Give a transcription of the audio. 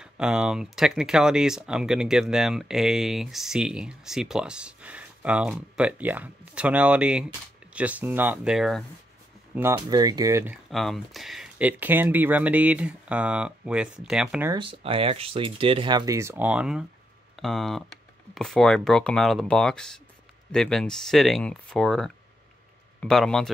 Technicalities, I'm going to give them a C, C plus. But yeah, tonality, just not there, not very good. It can be remedied with dampeners. I actually did have these on before I broke them out of the box. They've been sitting for about a month.